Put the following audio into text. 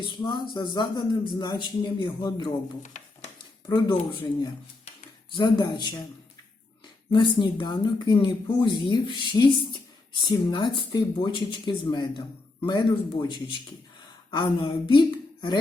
Числа за заданим значенням його дробу. Продовження. Задача. На сніданок Вінні-Пух з'їв 6 сімнадцятих бочечки з медом, меду з бочечки, а на обід.